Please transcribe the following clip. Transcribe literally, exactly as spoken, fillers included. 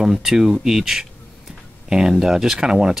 them, two each, and uh, just kind of want to